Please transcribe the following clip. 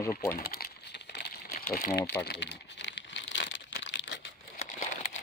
Уже понял. Сейчас мы вот так дадим.